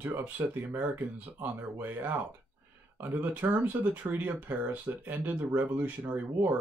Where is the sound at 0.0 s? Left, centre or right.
Right.